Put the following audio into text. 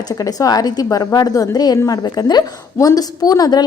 ಆಚೆ ಕಡೆ. ಸೊ ಆ ರೀತಿ ಬರಬಾರ್ದು ಅಂದರೆ ಏನು ಮಾಡಬೇಕಂದ್ರೆ ಒಂದು ಸ್ಪೂನ್ ಅದರಲ್ಲಿ.